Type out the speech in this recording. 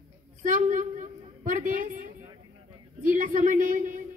सङ्घ, प्रदेश, जिल्ला समन्वय।